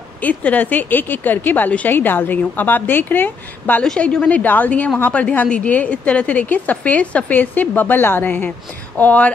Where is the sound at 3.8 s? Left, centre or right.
Centre.